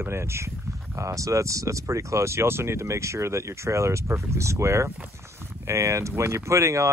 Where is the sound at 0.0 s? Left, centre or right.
Right.